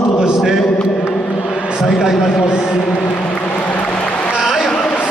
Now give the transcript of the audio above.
として再開いたします。